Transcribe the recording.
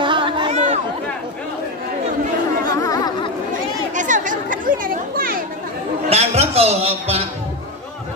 Đang rất là bạn.